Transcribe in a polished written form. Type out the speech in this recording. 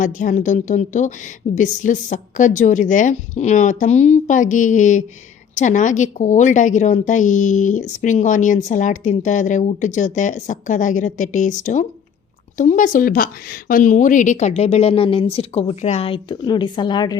ಮಧ್ಯಾಹ್ನದಂತೂ ಬಿಸಿಲು ಸಖತ್ ಜೋರಿದೆ. ತಂಪಾಗಿ ಚೆನ್ನಾಗಿ ಕೋಲ್ಡ್ ಆಗಿರೋವಂಥ ಈ spring onion salad ತಿಂತಾಯಿದ್ರೆ ಊಟದ ಜೊತೆ ಸಕ್ಕತ್ತಾಗಿರುತ್ತೆ ಟೇಸ್ಟು. ತುಂಬ ಸುಲಭ. ಒಂದು 3 ಇಡೀ ಕಡಲೆಬೇಳೆನ ನೆನೆಸಿಟ್ಕೊಬಿಟ್ರೆ ಆಯಿತು ನೋಡಿ ಸಲಾಡ್.